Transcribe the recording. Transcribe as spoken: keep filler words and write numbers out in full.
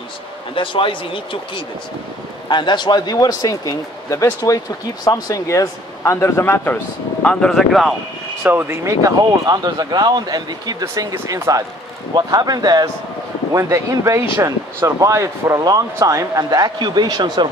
And that's why they need to keep it. And that's why they were thinking the best way to keep something is under the mattress, under the ground. So they make a hole under the ground and they keep the things inside. What happened is when the invasion survived for a long time and the occupation survived.